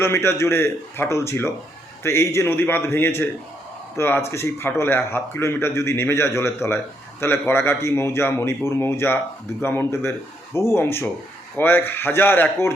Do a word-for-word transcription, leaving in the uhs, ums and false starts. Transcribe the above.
Kilometre জুড়ে ফাটল ছিল। তো এই যে নদী বাঁধ ভেঙেছে, তো আজকে সেই ফাটল এক হাফ কিলোমিটার যদি নেমে যায় জলের তলায়, তাহলে কড়াকাটি মৌজা, মণিপুর মৌজা, দুর্গা মণ্ডপের বহু অংশ, কয়েক হাজার একর।